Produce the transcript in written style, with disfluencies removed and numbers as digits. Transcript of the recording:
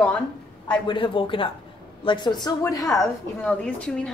Gone, I would have woken up. Like, so it still would have, even though these two mean.